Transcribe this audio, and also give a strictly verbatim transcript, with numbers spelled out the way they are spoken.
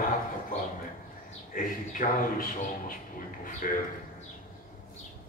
Θα πάμε. Έχει κι άλλους όμως που υποφέρουν.